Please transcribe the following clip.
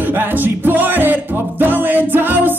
And she boarded up the windows.